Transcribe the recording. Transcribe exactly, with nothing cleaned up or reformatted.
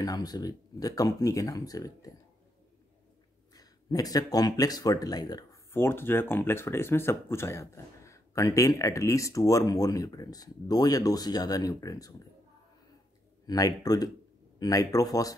नाम से बेचते हैं, कंपनी के नाम से बेचते हैं। नेक्स्ट है complex fertiliser. Fourth जो है कॉम्प्लेक्स फर्टिलाइजर, इसमें सब कुछ आ जाता है। Contain at least two or more nutrients, दो या दो से ज़्यादा न्यूट्रिएंट्स होंगे। Nitro nitrophosphate.